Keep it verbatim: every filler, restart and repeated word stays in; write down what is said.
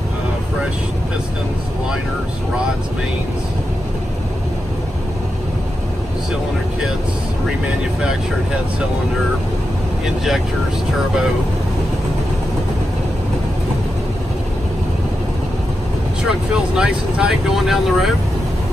Uh, fresh pistons, liners, rods, mains, cylinder kits, remanufactured head cylinder, injectors, turbo. Truck feels nice and tight going down the road.